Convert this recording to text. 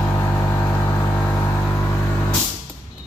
(no speech)